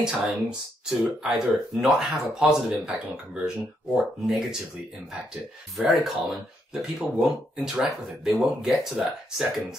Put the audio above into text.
Times to either not have a positive impact on conversion or negatively impact it. Very common that people won't interact with it. They won't get to that second,